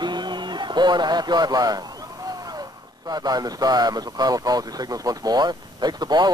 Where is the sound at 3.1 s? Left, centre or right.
Right.